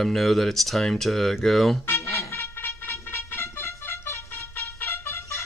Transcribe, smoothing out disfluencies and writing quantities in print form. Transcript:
Them know that it's time to go. Yeah.